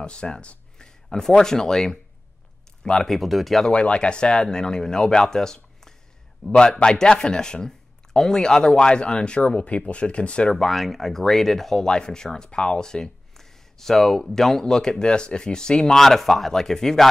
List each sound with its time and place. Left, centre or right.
0.0 s a sound: centre
1.4 s speech: centre
3.2 s speech: centre
3.7 s speech: left
10.5 s speech: centre